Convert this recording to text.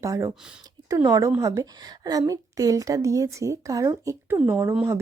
পারো, একটু নরম হবে। আর আমি তেলটা দিয়েছি কারণ একটু নরম হবে।